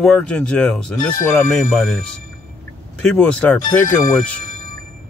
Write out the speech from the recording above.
Worked in jails, and this is what I mean by this. People will start picking with you.